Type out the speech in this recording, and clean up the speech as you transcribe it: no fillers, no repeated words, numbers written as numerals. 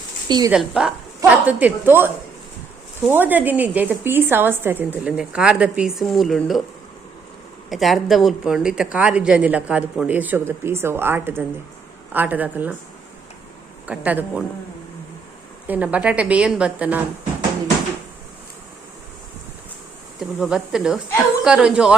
ಟಿವಿದಲ್ಪ ಹತ್ತು ತೋದ ದಿನ ಐತ ಪೀಸ್ ಅವಸ್ಥೆ ತಿಂತಲ್ಲ. ಕಾರ್ದ ಪೀಸ್ ಮೂಲುಂಡು, ಆಯ್ತಾ? ಅರ್ಧ ಮುಲ್ಪುಂಡು. ಇತ್ತ ಕಾರ್ ಇಜ್ಜಂದಿಲ್ಲ ಕಾದು ಪೋಂಡು. ಎಷ್ಟೋಗದ ಪೀಸ್ ಅವು ಆಟದಂದೆ ಆಟದಾಕಲ್ನ ಕಟ್ಟಾದ ಪೋಂಡು. ಎನ್ನ ಬಟಾಟೆ ಬೇಯನ್ ಬತ್ತ ನಾನು ಬತ್ತಂಡು ಸ್ಟಿಕ್ಕರ್ ಒಂಜಿ.